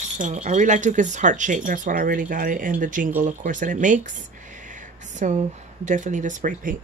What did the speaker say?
So I really liked it because it's heart shaped. That's what I really got it. And the jingle, of course, that it makes. So definitely the spray paint.